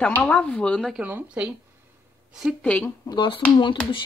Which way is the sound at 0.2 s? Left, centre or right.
Centre.